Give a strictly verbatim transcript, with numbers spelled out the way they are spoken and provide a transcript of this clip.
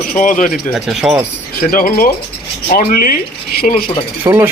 সহজ হয় নিতে। আচ্ছা, সহজ। সেটা হলো অনলি ষোলোশো টাকা। ষোলোশো।